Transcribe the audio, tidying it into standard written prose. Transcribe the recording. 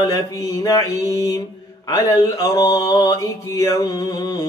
لفي نعيم على الأرائك.